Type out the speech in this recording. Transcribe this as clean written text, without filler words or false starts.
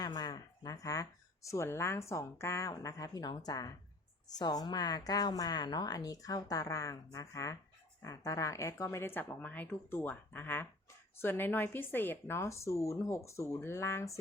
มานะคะ ส่วนล่าง 29 นะคะ พี่น้องจ๋า2มา 9 มาเนาะอันนี้เข้าตารางนะคะ ตารางแอดก็ไม่ได้จับออกมาให้ทุกตัวนะคะ ส่วนในนอยพิเศษเนาะ060 ล่าง